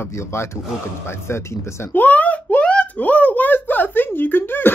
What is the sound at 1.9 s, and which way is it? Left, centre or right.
Speech, left.